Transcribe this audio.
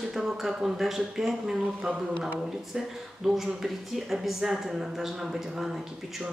После того, как он даже 5 минут побыл на улице, должен прийти, обязательно должна быть ванна кипяченая.